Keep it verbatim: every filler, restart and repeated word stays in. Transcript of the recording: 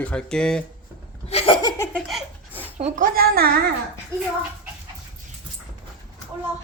갈게. 울 거잖아. 이리 와. 올라와.